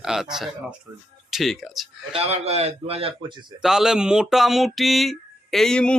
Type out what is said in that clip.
আচ্ছা, নষ্ট হয়ে যায়। ঠিক আছে। ওটা আবার 2025-এ। তাহলে মোটামুটি এই।